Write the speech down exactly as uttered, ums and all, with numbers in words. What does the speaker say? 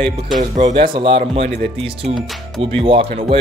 Because, bro, that's a lot of money that these two will be walking away.